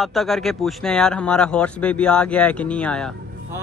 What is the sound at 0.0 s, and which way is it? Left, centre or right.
Speech, centre.